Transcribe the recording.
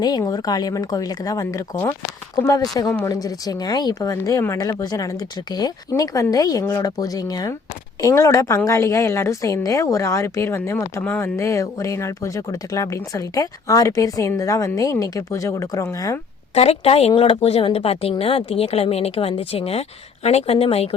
எங்கள் ஊர் காளியம்மன் கோவிலுக்கு தான் வந்திருக்கோம். கும்பாபிஷேகம் முடிஞ்சிருச்சுங்க. இப்போ வந்து மண்டல பூஜை நடந்துட்டுருக்கு. இன்னைக்கு வந்து எங்களோட பூஜைங்க. எங்களோட பங்காளிக எல்லாரும் சேர்ந்து ஒரு 6 பேர் வந்து மொத்தமாக வந்து ஒரே நாள் பூஜை கொடுத்துக்கலாம் அப்படின்னு சொல்லிட்டு 6 பேர் சேர்ந்து தான் வந்து இன்னைக்கு பூஜை கொடுக்குறோங்க. கரெக்டாக எங்களோட பூஜை வந்து பார்த்திங்கன்னா திங்கக்கிழமை அன்னைக்கு வந்துச்சுங்க. அன்னைக்கு வந்து மைக்.